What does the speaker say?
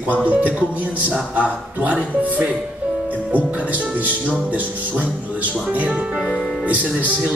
Cuando usted comienza a actuar en fe, en busca de su visión, de su sueño, de su anhelo, ese deseo.